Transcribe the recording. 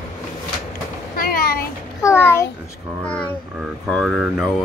Hi, Daddy. Hello. That's Carter, or Carter, Noah.